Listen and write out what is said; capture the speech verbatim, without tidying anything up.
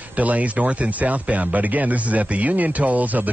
Delays north and southbound. But again, this is at the Union Tolls of the